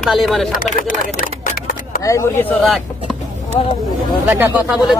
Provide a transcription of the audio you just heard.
তালি মানে সাপটা বেঁচে লাগে। এই মুরগি চোর রাখ, একটা কথা বলে।